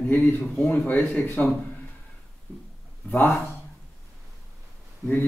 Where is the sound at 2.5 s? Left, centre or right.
Left.